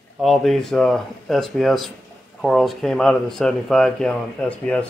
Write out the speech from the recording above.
All these SBS corals came out of the 75-gallon SBS.